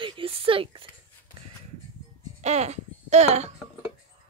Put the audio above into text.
You're soaked.